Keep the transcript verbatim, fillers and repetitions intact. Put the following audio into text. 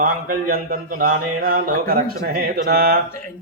మాంగళ్యం తంతు నానేన లోకరక్షణ హేతునా.